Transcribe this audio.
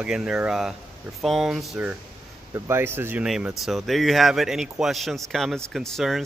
In their phones, their devices, you name it. So there you have it. Any questions, comments, concerns?